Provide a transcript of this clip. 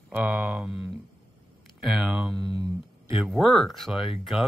And it works. I got